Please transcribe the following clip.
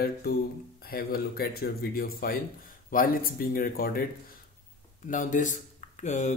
To have a look at your video file while it's being recorded. Now this